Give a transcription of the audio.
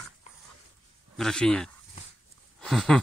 Графиня.